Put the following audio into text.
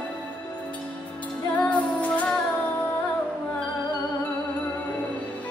No.